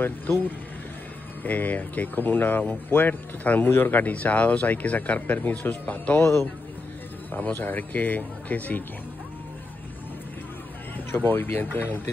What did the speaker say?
El tour. Aquí hay como un puerto, están muy organizados, hay que sacar permisos para todo. Vamos a ver qué sigue. Mucho movimiento de gente.